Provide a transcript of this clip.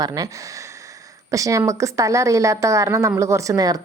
പറഞ്ഞത്. പക്ഷേ നമുക്ക് സ്ഥലം അറിയില്ലാത്ത കാരണം നമ്മൾ കുറച്ച് നേരത്തെ.